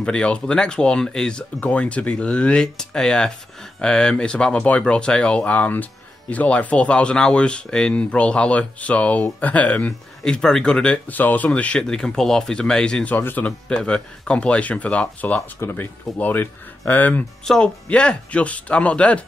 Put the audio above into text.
Videos, but the next one is going to be lit AF. It's about my boy Brotato, and he's got like 4,000 hours in Brawlhalla, so he's very good at it. So some of the shit that he can pull off is amazing. So I've just done a bit of a compilation for that, so that's going to be uploaded. So yeah, just I'm not dead.